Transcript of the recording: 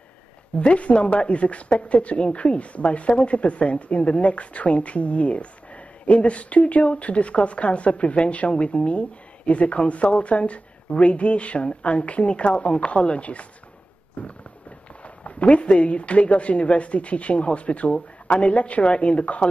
This number is expected to increase by 70% in the next 20 years. In the studio to discuss cancer prevention with me is a consultant, radiation and clinical oncologist with the Lagos University Teaching Hospital and a lecturer in the College.